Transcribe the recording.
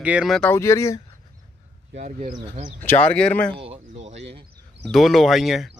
Gear में ताऊ जी ये? 4 गेयर में है। 4 गेयर में? दो लोहाई है। दो लोहाई हैं।